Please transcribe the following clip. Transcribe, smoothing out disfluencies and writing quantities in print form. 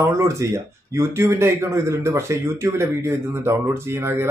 Download ചെയ്യുക. യൂട്യൂബിന്റെ ഐക്കണും ഇതിലുണ്ട്, പക്ഷേ യൂട്യൂബിലെ വീഡിയോ ഇതിൽ നിന്ന് ഡൗൺലോഡ് ചെയ്യാനാകില്ല.